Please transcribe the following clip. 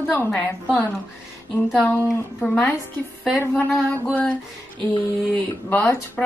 Algodão, né? É pano. Então, por mais que ferva na água e bote pra